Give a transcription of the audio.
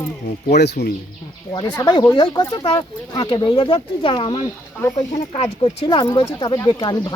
ও, পরে শুনলেন? পরে সবাই হই হই করছে, তার ফাঁকে বেরিয়ে যাচ্ছি যে আমার লোক ওইখানে কাজ করছিল। আমি বলছি তবে ডেকে আনি।